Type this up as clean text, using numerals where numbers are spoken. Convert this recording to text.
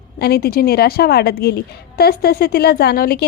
आणि तिची निराशा वाढत गेली. तसतसे तिला जाणवले की.